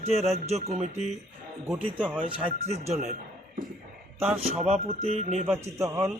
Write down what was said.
যে রাজ্য কমিটি গঠিত হয় 37 জনের, তার সভাপতি নির্বাচিত হন।